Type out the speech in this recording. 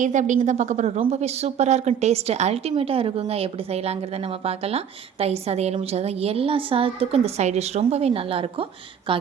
இது அப்படிங்கிறத பார்க்க போகிறோம். ரொம்பவே சூப்பராக இருக்கும், டேஸ்ட்டு அல்டிமேட்டாக இருக்குங்க. எப்படி செய்யலாங்கிறத நம்ம பார்க்கலாம். தயிர் சாதம், எலுமிச்சை சாதம், எல்லா சாதத்துக்கும் இந்த சைட் டிஷ் ரொம்பவே நல்லாயிருக்கும்.